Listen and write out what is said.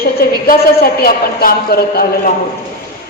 देशाच्या विकासासाठी आपण काम करत आलेलो आहोत.